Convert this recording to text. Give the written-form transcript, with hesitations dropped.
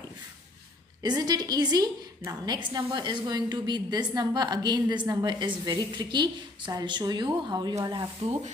Isn't it easy? Now next number is going to be this number. Again, this number is very tricky. So I'll show you how you all have to